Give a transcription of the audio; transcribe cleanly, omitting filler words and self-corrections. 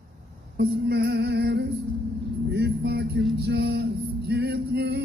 Matters if I can just get through.